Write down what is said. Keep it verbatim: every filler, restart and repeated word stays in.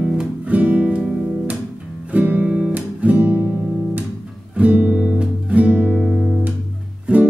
(no speech)